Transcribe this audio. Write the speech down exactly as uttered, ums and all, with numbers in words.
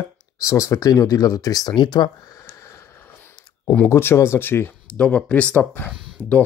sa osvetljenjem od hiljadu trista nitra. Omogućava, znači, dobar pristup do.